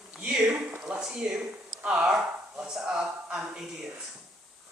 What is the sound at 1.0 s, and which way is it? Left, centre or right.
A man's voice, centre.